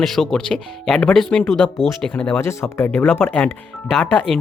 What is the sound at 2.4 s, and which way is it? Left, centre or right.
Speech, left.